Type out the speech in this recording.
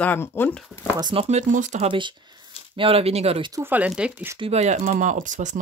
Sagen. Und was noch mit musste, habe ich mehr oder weniger durch Zufall entdeckt. Ich stöber ja immer mal, ob es was